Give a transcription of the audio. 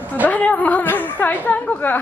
두 달에 한 번은 타이트한 거가.